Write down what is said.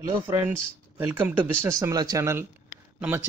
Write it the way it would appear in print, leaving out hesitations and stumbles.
Hello friends, welcome to Business Tamizha channel. நம்ம